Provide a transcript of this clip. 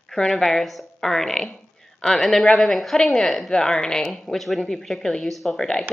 coronavirus RNA. And then rather than cutting the RNA, which wouldn't be particularly useful for diagnosis,